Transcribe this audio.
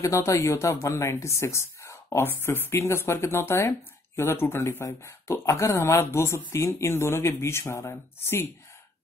कितना होता है? ये होता है 196 और 15 का स्क्वायर कितना होता है? ये होता है 225। तो अगर हमारा 203 इन दोनों के बीच में आ रहा है, सी।